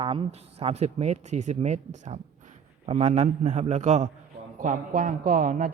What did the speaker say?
30 เมตร 40 เมตร3ประมาณนั้นนะครับ แล้วก็ความกว้างก็น่า